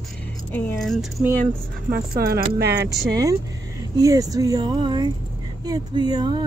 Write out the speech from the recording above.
And me and my son are matching. Yes, we are. Yes, we are.